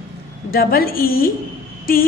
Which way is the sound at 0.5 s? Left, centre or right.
Left.